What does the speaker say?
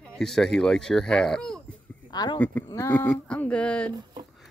He said he likes your hat. I don't know. I'm good.